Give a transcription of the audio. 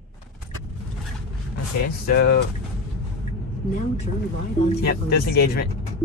Okay, so now turn right onto yep, disengagement.